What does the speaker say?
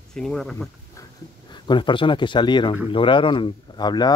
Sin ninguna respuesta. Con las personas que salieron, ¿lograron hablar?